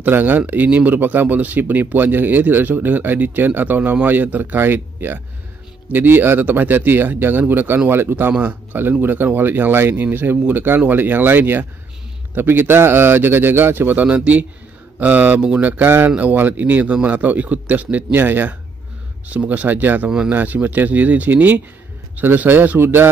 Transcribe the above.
Keterangan ini merupakan potensi penipuan yang ini tidak cocok dengan ID chain atau nama yang terkait ya. Jadi tetap hati-hati ya, jangan gunakan wallet utama, kalian gunakan wallet yang lain. Ini saya menggunakan wallet yang lain ya. Tapi kita jaga-jaga, siapa tahu nanti menggunakan wallet ini teman-teman, atau ikut testnetnya ya. Semoga saja teman-teman. Nah, si merchant sendiri di sini saya sudah.